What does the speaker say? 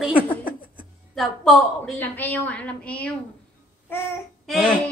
Đi. Giả bộ đi. Làm eo à, làm eo.